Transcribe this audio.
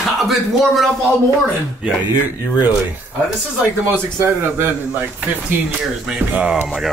I've been warming up all morning. Yeah, you really. This is like the most excited I've been in like 15 years, maybe. Oh my God.